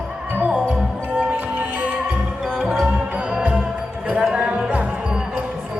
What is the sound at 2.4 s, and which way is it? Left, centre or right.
Music, centre.